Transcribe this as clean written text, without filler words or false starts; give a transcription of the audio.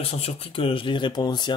Ils sont surpris que je les réponds aussi.